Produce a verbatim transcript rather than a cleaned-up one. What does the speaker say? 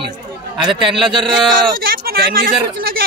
आता त्यांना जर त्यांनी जर.